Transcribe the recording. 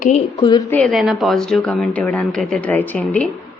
కుదిరితే ఏదైనా positive comment ఇవ్వడానికి అయితే ట్రై చేయండి.